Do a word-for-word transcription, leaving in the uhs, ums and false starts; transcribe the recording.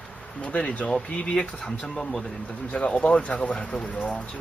모델이죠. 비비엑스 삼천 번 모델입니다. 지금 제가 오버홀 작업을 할 거고요. 지금.